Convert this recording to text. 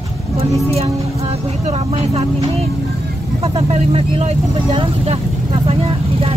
Kondisi yang begitu ramai saat ini, 4-5 kilo itu berjalan sudah rasanya tidak.